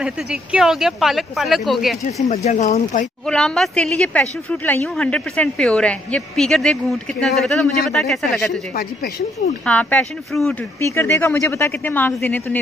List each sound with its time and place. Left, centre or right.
0.0 s a woman's voice: centre
2.2 s speech: left
3.3 s a woman's voice: centre
9.7 s a woman's voice: centre